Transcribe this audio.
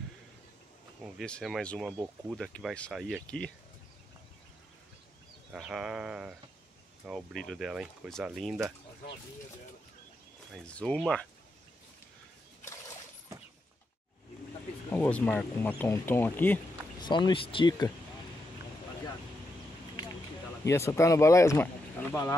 Vamos ver se é mais uma bocuda que vai sair aqui. Ah, olha o brilho dela, hein? Coisa linda. Mais uma. Olha o Osmar com uma tonton aqui, só no estica. E essa tá no balaio, Osmar? Tá no balaio.